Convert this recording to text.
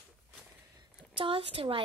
Just